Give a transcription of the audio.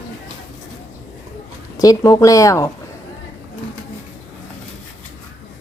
เจ็ดหมกแล้ว